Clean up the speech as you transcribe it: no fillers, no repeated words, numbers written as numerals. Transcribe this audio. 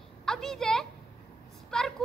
A bir de z parku.